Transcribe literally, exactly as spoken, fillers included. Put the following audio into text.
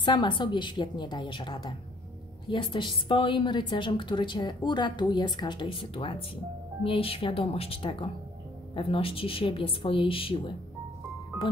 Sama sobie świetnie dajesz radę. Jesteś swoim rycerzem, który cię uratuje z każdej sytuacji. Miej świadomość tego, pewności siebie, swojej siły.